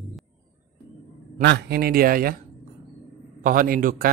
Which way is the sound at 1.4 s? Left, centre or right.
Right.